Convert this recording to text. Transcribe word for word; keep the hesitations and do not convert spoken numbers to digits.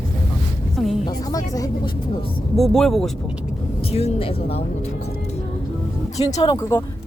나 사막에서 해보고 싶은 거 있어. 뭐, 뭐 해보고 싶어? 듄에서 나오는 것처럼 걷기. 듄처럼 그거.